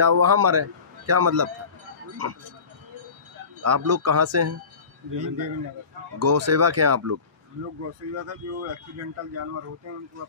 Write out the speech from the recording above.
क्या वहाँ मरे, क्या मतलब था? आप लोग कहाँ से हैं? देवीनगर। गौ सेवक हैं आप लोग? हम लोग गौ सेवा का जो एक्सीडेंटल जानवर होते हैं उनको।